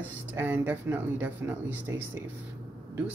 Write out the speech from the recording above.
And definitely, definitely stay safe.